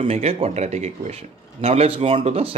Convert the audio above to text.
Make a quadratic equation. Now let's go on to the